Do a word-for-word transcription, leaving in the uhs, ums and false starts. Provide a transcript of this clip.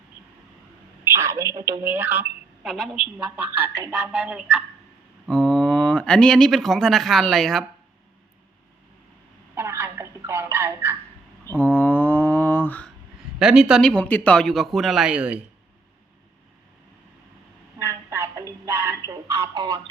ค่ะในตรงนี้นะคะ สามารถไปชำระสาขาใกล้บ้านได้เลยค่ะ อ๋อ อันนี้อันนี้เป็นของธนาคารอะไรครับ ธนาคารกสิกรไทยค่ะ อ๋อ แล้วนี่ตอนนี้ผมติดต่ออยู่กับคุณอะไรเอ่ย นางสาวปริญญาโสภาพร